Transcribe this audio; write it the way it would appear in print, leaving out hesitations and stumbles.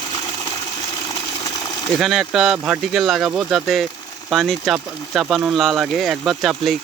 এখানে একটা ভার্টিক্যাল লাগাবো যাতে পানি চাপানো না লাগে, একবার চাপলেই।